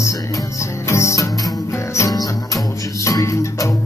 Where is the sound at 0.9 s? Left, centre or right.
Left.